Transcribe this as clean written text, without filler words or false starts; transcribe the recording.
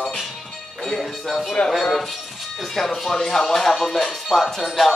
What up, bro? It's kind of funny how what happened at the spot turned out.